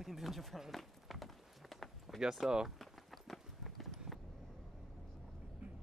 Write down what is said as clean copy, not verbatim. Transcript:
We can do in Japan. I guess so.